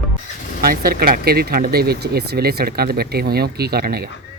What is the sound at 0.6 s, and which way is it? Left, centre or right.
Speech, right.